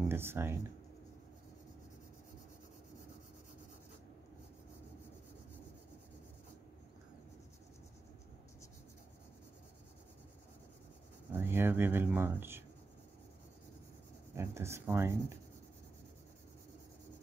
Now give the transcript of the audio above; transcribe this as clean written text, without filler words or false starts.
This side. Now here we will merge at this point.